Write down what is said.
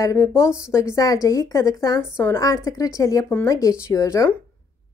Bol suda güzelce yıkadıktan sonra artık reçel yapımına geçiyorum.